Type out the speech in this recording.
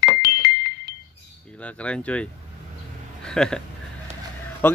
Gila keren cuy. Oke.